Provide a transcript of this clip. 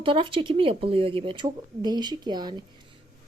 Fotoğraf çekimi yapılıyor gibi. Çok değişik yani.